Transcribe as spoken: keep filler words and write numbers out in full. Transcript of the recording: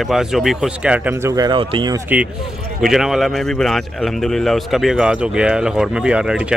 पास जो भी खुश्क आइटम्स वगैरह होती हैं, उसकी गुजरांवाला में भी ब्रांच अल्हम्दुलिल्लाह उसका भी आगाज़ हो गया है, लाहौर में भी ऑलरेडी।